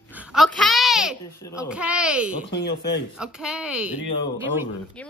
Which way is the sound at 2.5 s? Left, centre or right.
Left.